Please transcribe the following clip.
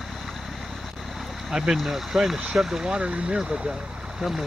I've been trying to shove the water in there, but nothing.